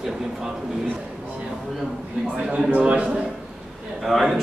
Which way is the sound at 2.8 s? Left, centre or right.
Right.